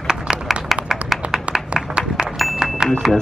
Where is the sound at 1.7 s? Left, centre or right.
Right.